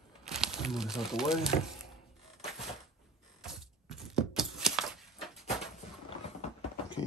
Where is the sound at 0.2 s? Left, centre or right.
Centre.